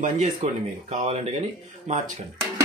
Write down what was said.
బంద్ చేసుకోండి మీరు కావాలంటే, కానీ మార్చకండి.